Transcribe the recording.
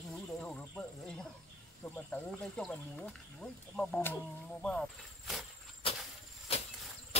Đấy hồ vợ ấy cho mà tới đây cho mà nữa núi mà bùm mà.